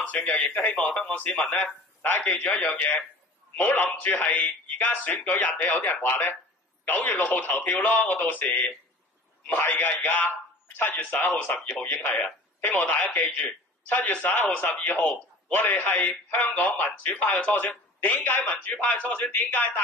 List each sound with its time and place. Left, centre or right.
0.2 s a man's voice: left